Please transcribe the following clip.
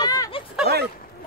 Let's go! Hoy!